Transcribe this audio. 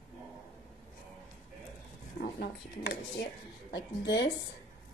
I don't know if you can really see it. Like this.